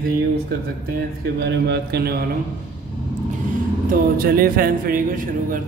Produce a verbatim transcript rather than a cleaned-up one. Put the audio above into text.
Use कर सकते हैं, इसके बारे में बात करने वाला हूँ। तो चलिए फ्रेंड्स, वीडियो को शुरू करते।